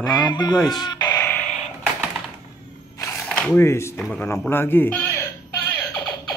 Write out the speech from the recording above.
Lampu guys. Wih, tembakan lampu lagi.